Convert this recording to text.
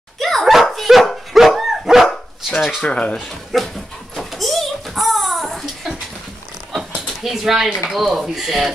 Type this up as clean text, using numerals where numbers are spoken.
Go! Baxter, hush. He's riding a bull, he said.